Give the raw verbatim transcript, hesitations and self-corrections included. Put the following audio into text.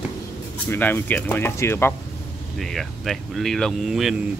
Nguyên lai nguyên kiện các bạn nhé, chưa bóc gì cả. Đây, ly lông nguyên.